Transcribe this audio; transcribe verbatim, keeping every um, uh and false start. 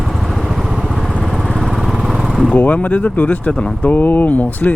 गोव्यामध्ये जो टुरिस्ट येतो ना, तो मोस्टली.